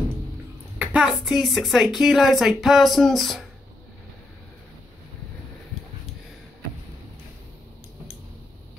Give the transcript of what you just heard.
Capacity 6-8 kilos, 8 persons.